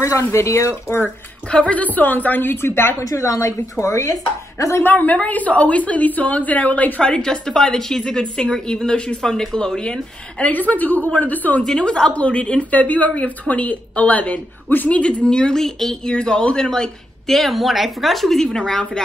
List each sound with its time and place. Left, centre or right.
0.0 s speech: left
1.5 s a woman's voice: left
3.0 s a woman's voice: left
4.6 s a woman's voice: left
4.9 s a woman's voice: left
7.0 s speech: centre
10.5 s a woman's voice: left
11.6 s a woman's voice: centre; by 15.0 s left
15.0 s speech: left; by 16.1 s centre
16.1 s speech: centre